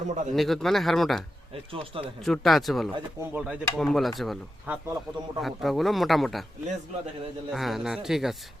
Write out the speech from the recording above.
নিখুঁত মানে হারমোটা। এই চোষটা দেখেন। চুটটা আছে ভালো। এই যে কম্বলটা, এই যে কম্বল আছে ভালো। হাত পালা কত মোটা। হাত পাগুলো মোটা মোটা। লেজগুলো দেখেন, এই যে লেজ। হ্যাঁ, না ঠিক আছে।